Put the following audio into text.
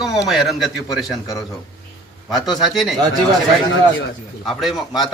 આમાં હેરાનગતિઓ પરેશાન કરો છો? વાત તો સાચી ને? સાચી વાત, સાચી વાત. આપણે માતા.